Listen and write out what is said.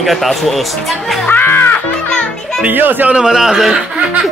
应该答错20题。你又笑那么大声。